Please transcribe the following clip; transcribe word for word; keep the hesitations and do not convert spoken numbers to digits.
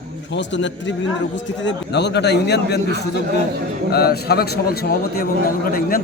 সমস্ত নেতৃবৃন্দের উপস্থিতিতে নগরঘাটা ইউনিয়ন বিএনপির সুযোগ্য সাবেক সফল সভাপতি এবং নগরঘাটা ইউনিয়ন।